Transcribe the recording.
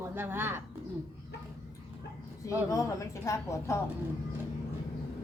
หมดแล้วภาพ 4 โมงแล้วมันสิพาปวดท้อง